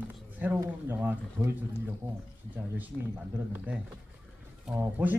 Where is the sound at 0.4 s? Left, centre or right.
Right.